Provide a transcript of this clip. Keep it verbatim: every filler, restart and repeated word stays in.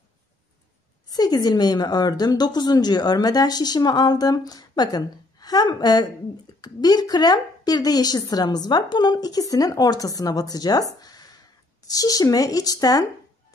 sekiz ilmeğimi ördüm. dokuzuncuyu örmeden şişimi aldım. Bakın hem e, bir krem bir de yeşil sıramız var. Bunun ikisinin ortasına batacağız. Şişimi içten